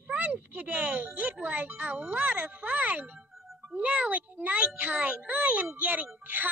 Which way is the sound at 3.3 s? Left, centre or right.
Centre.